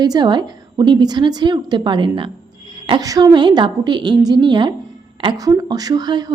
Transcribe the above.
যাওয়ায় উনি বিছানা ছেড়ে উঠতে পারেন না। এক সময়ে দাপুটে ইঞ্জিনিয়ার এখন অসহায়।